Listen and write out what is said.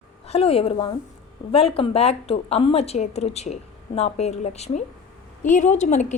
Hello everyone, welcome back to అమ్మ చేతి రుచి. నా పేరు లక్ష్మి. ఈరోజు మన